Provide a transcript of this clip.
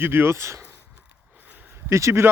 Gidiyoruz. İçi biraz.